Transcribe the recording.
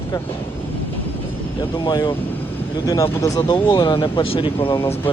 Я думаю, людина буде задоволена, не перший рік вона в нас бере.